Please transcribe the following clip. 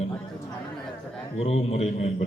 உறவு முறை மேம்படும்.